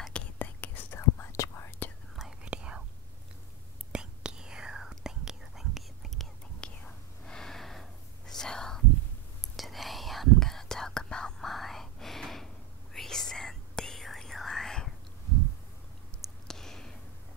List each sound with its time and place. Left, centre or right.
0.1 s whispering: left
2.4 s whispering: centre
3.9 s whispering: centre
6.6 s whispering: centre
16.4 s a sound: centre